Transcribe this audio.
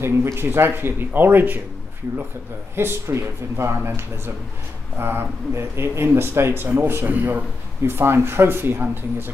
Which is actually at the origin, if you look at the history of environmentalism in the States and also in Europe, you find trophy hunting is a